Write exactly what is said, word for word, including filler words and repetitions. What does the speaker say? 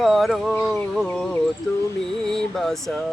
করো তুমি বাঁচাও।